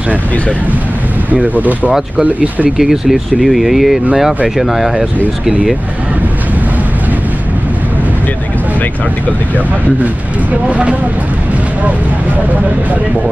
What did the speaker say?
हैं। जी सर। ये देखो दोस्तों, आजकल इस तरीके की स्लीव्स चली हुई है, ये नया फैशन आया है स्लीव्स के लिए। ये देखिए sir, next article देखिए आप। बहुत।